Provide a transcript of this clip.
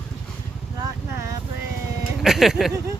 รักนะตัวเอง